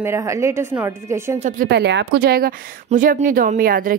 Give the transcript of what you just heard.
मेरा हर latest notification सबसे पहले आपको जाएगा। मुझे अपनी दुआ में याद रखिए।